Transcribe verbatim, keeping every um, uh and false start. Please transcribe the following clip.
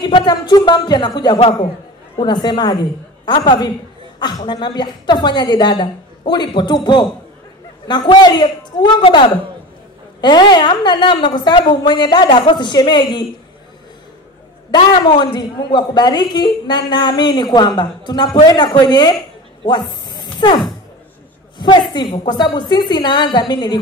Nikipata mchumba mpya nakuja kwako, unasemaje? Hapa vipi? Ah, unaniambia tutafanyaje dada? Ulipo tupo. Na kweli uongo baba? Eh, hamna namna kwa sababu mwenye dada akosi shemeji. Diamond, Mungu akubariki, na naamini kwamba tunapoenda kwenye Wasafi Festival, kwa sababu sisi inaanza mimi.